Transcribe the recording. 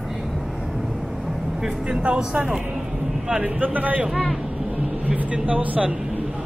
15,000 oh. Ah, nindot na kayo. 15,000.